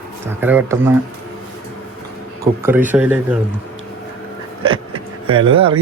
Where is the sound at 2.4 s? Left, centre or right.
Centre.